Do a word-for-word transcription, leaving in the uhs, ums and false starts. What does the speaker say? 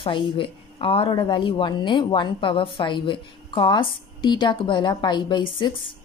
Five ஆரோட value ஒன்று one power five cos டீட்டாக்கு பதிலாக by by six.